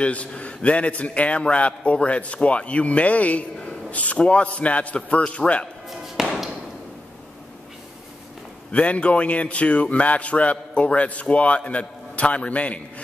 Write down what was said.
Then it's an AMRAP overhead squat. You may squat snatch the first rep. Then going into max rep overhead squat and the time remaining.